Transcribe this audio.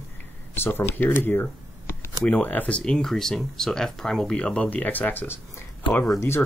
So from here to here, we know f is increasing, so f prime will be above the x-axis. However, these are